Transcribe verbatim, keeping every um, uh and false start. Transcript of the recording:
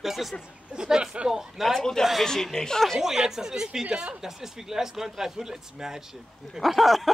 Das ist. Es wächst noch. Nein, Jetzt unterbrich ihn nicht. Ruhe jetzt, das ist wie, das, das ist wie Gleis neun drei Viertel, it's magic.